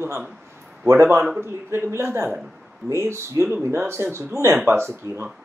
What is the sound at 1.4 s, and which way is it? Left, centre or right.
A man's voice, right.